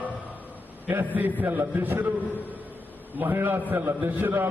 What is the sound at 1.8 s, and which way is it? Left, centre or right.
Speech, right.